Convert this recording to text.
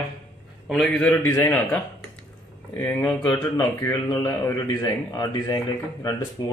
നമ്മൾ ഇതൊരു ഡിസൈൻ ആക്കാം. നിങ്ങൾ കേട്ടിട്ടുണ്ടാവും ക്യൂഎൽ എന്നുള്ള ഒരു ഡിസൈൻ. ആ ഡിസൈനിലേക്ക് രണ്ട് സ്പൂൺ.